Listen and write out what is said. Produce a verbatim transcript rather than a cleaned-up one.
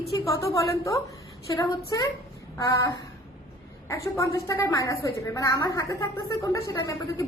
দিচ্ছি কত বলেন তো? সেটা হচ্ছে আহ একশো পঞ্চাশ টাকায় মাইনাস হয়ে যাবে। মানে আমার হাতে থাকতেছে কোনটা, সেটা আমি আপনাদেরকে।